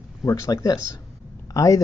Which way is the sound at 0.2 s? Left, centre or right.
Left.